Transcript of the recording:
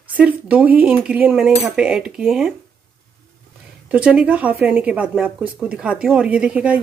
सिर्फ 2 ही इंग्रेडिएंट मैंने यहाँ पे ऐड किए हैं। तो चलिएगा हाफ रहने के बाद मैं आपको इसको दिखाती हूँ। और ये देखिएगा,